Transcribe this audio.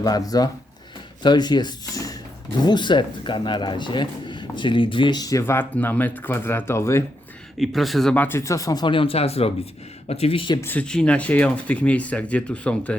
Bardzo. To już jest 200 na razie, czyli 200 W na metr kwadratowy. I proszę zobaczyć, co z tą folią trzeba zrobić. Oczywiście przycina się ją w tych miejscach, gdzie tu są te.